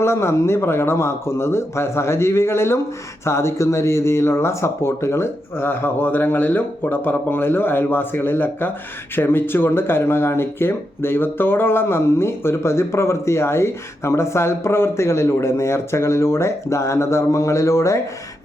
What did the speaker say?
നന്ദി പ്രകടമാക്കുന്നത് സഹജീവികളിലും സാധിക്കുന്ന രീതിയിലുള്ള സപ്പോർട്ടുകൾ സഹോദരങ്ങളിലും കൂടപ്പറപ്പങ്ങളിലും അയൽവാസികളിലൊക്കെ ക്ഷമിച്ചുകൊണ്ട് കരുണ കാണിക്കുകയും ദൈവത്തോടുള്ള നന്ദി ഒരു പ്രതിപ്രവൃത്തിയായി നമ്മുടെ സൽപ്രവൃത്തികളിലൂടെ, നേർച്ചകളിലൂടെ, ദാനധർമ്മങ്ങളിലൂടെ,